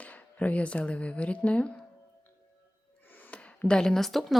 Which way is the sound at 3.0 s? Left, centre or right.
Left.